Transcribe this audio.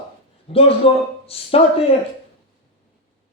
Должно стати.